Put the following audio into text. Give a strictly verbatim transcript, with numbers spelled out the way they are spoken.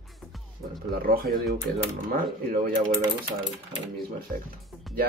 Bueno, pues la roja yo digo que es la normal y luego ya volvemos al, al mismo efecto. Ya.